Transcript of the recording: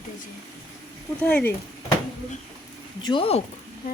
কোথায় রে জোক?